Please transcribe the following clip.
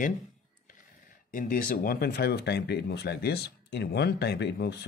In this 1.5 of time period, it moves like this. In one time period, it moves.